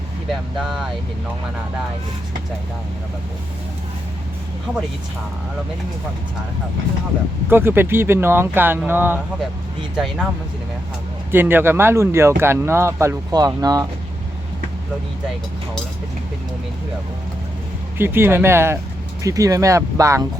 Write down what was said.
พี่แบมได้เห็นน้องมานะได้เห็นชูใจได้เราแบบโอ้เขาไม่ได้อิจฉาเราไม่ได้มีความอิจฉานะครับคือเขาแบบ ก็คือเป็นพี่เป็นน้องกันเนาะ เขาแบบดีใจน้ำมันสิไหมครับ เจนเดียวกันมารุ่นเดียวกันเนาะปลาลูกคอกเนาะ เราดีใจกับเขาแล้วเป็น moment ที่แบบ พี่พี่แม่แม่พี่พี่แม่แม่ๆบาง